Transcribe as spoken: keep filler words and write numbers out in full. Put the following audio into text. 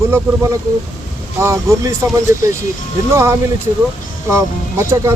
గొల్ల కురుమలకు గొర్రెలు ఇస్తామని చెప్పేసి ఎన్నో హామీలు ఇచ్చారు. మత్స్యకారు.